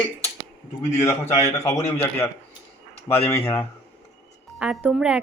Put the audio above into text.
টুপি দিলে দেখো চা, এটা খাবো নি আমি চাটি আর বাজে মেয়ে না। আর তোমরা।